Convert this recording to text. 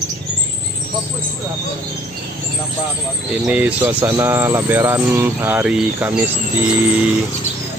Ini suasana laberan hari Kamis di